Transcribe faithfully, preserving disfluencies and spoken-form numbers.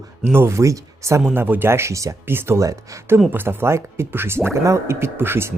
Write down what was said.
новий самонаводящийся пістолет. Тому постав лайк, підпишися на канал і підпишися.